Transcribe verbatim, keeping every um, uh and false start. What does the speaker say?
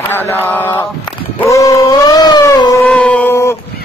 حلا.